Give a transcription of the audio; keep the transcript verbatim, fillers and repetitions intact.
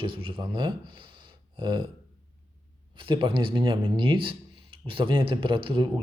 Jest używane. W typach nie zmieniamy nic. Ustawienie temperatury.